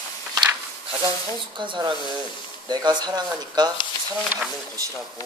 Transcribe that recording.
가장 성숙한 사랑은 내가 사랑하니까 사랑받는 것이라고.